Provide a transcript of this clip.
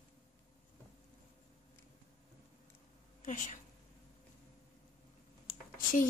Așa. Și